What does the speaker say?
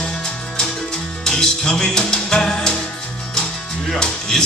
He's coming back. Yeah. It's